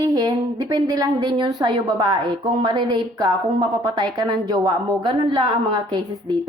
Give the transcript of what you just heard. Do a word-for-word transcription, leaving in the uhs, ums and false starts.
Depende lang din yun sa'yo babae, kung marirape ka, kung mapapatay ka ng jowa mo, ganun lang ang mga cases dito.